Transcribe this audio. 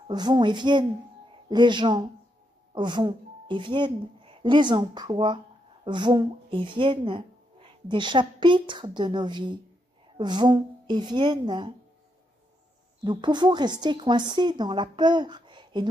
vont et viennent, les gens vont et viennent, les emplois vont et viennent, des chapitres de nos vies vont et viennent. Nous pouvons rester coincés dans la peur et